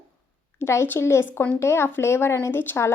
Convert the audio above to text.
Dry chilli వేసుకుంటే ఆ flavour అనేది చాలా.